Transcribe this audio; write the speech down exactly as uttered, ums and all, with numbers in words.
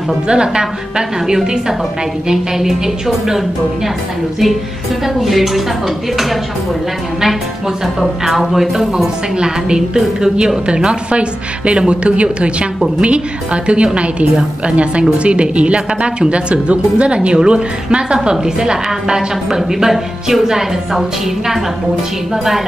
Phẩm rất là cao. Bác nào yêu thích sản phẩm này thì nhanh tay liên hệ chốt đơn với nhà Xanh Đồ Gì. Chúng ta cùng đến với sản phẩm tiếp theo trong buổi live ngày hôm nay, một sản phẩm áo với tông màu xanh lá đến từ thương hiệu The North Face. Đây là một thương hiệu thời trang của Mỹ. À, thương hiệu này thì nhà Xanh Đồ Gì để ý là các bác chúng ta sử dụng cũng rất là nhiều luôn. Mã sản phẩm thì sẽ là A ba trăm bảy mươi bảy, chiều dài là sáu mươi chín, ngang là bốn mươi chín và vai là